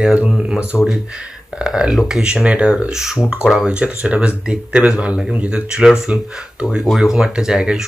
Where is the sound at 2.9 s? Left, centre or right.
Centre.